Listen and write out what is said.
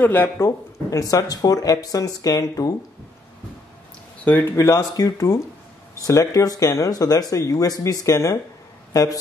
Your laptop and search for Epson Scan2. So it will ask you to select your scanner. So that's a USB scanner, Epson.